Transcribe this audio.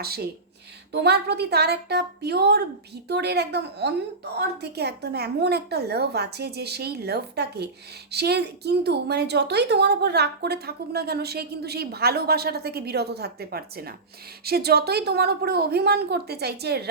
আসে। তোমার প্রতি তার একটা পিওর ভিতরের একদম অন্তর থেকে একদম এমন একটা লাভ আছে যে সেই লাভটাকে সে কিন্তু মানে যতই তোমার ওপর রাগ করে থাকুক না কেন, সে কিন্তু সেই ভালোবাসাটা থেকে বিরত থাকতে পারছে না। সে যতই তোমার উপরে অভিমান করতে চাইছে,